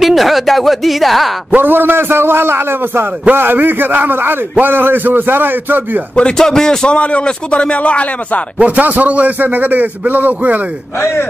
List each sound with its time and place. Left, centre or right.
0.0 s speech: centre
1.6 s a man's voice: right
3.3 s a man's voice: right
6.3 s speech: centre
6.9 s speech: left
8.5 s speech: right